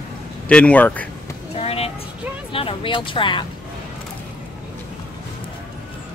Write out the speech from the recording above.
Didn't work. Darn it. It's not a real trap.